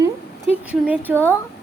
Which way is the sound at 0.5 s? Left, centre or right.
Centre.